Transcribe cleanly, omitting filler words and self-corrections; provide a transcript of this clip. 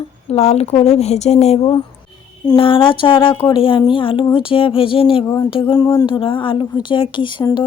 লাল করে ভেজে নেব। নাড়াচাড়া করে আমি আলু ভুজিয়া ভেজে নেব। দেখুন বন্ধুরা, আলু ভুজিয়া কি সুন্দর।